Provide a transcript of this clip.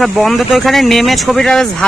বন্ধ তো এখানে নেমে ছবিটা বেশ ভালো।